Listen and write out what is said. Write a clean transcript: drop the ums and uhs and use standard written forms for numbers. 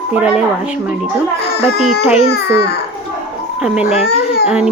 ನೀರಲ್ಲೇ wash ಮಾಡಿದ್ದು. But ಈ tiles ಆಮೇಲೆ.